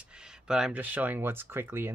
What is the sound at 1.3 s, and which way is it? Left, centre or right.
Speech, right.